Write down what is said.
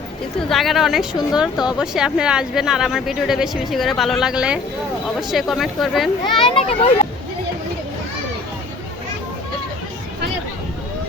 কিন্তু জায়গাটা অনেক সুন্দর, তো অবশ্যই আপনারা আসবেন। আর আমার ভিডিওটা বেশি বেশি করে ভালো লাগলে অবশ্যই কমেন্ট করবেন।